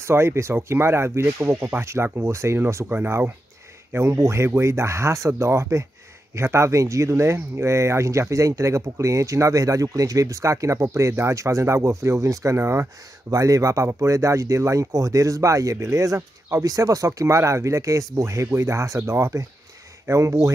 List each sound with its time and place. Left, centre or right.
0.0 s speech: right
12.5 s speech: right
13.3 s speech: right
16.6 s speech: right